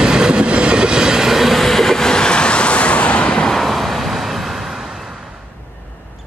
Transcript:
(no speech)